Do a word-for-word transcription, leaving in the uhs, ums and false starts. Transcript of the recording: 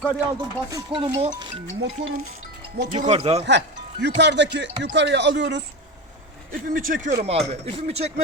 Yukarıya aldım. Basınç kolumu motorun motorun Yukarıda. Heh, yukarıdaki yukarıya alıyoruz. İpimi çekiyorum abi. İpimi çekme.